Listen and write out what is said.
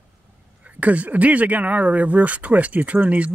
Because these, again, are a reverse twist. You turn these